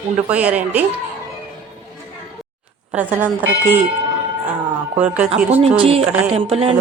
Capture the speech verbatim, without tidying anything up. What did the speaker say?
ఉండిపోయారండి. ప్రజలందరికీ కోరికలు తీరుస్తూ నుంచి ఆ టెంపుల్.